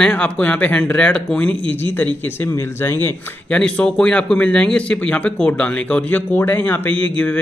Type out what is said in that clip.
आपको यहाँ पे 100 कॉइन इजी तरीके से मिल जाएंगे, यानी 100 कॉइन आपको मिल जाएंगे सिर्फ यहाँ पे कोड डालने का। और ये कोड है यहाँ पे ये गिव।